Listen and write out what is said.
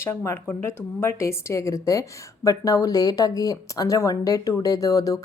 ಆಗಿ ಮಾಡಿಕೊಂಡ್ರೆ ತುಂಬ ಟೇಸ್ಟಿಯಾಗಿರುತ್ತೆ. ಬಟ್ ನಾವು ಲೇಟಾಗಿ, ಅಂದರೆ 1 ಡೇ 2 ಡೇದು ಅದು.